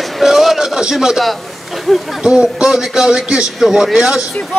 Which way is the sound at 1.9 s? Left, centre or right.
Centre.